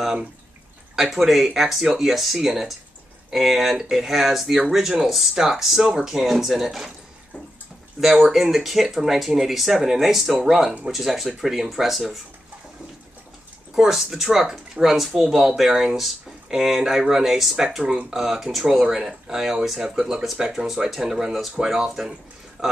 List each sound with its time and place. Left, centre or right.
0.9 s speech: centre
8.0 s speech: centre
13.7 s speech: centre
22.6 s a sound: centre